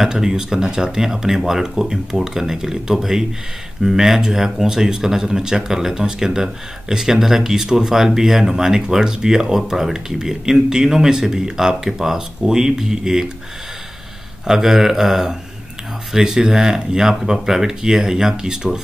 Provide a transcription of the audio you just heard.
Method use करना चाहते हैं अपने वॉलेट को इंपोर्ट करने के लिए। तो भाई मैं जो है कौन सा यूज़ करना चाहता हूँ मैं चेक कर लेता हूँ। इसके अंदर है की स्टोर फाइल भी है, न्यूमोनिक वर्ड्स भी है और प्राइवेट की भी है। इन तीनों में से भी आपके पास कोई भी एक अगर फ्रेसेस हैं या आपके पास प्राइवेट की है या की स्टोर।